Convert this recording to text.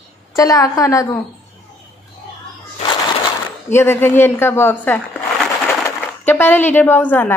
चला खाना दूँ। ये देखें, ये इनका बॉक्स है। क्या पहले लीडर बॉक्स जाना।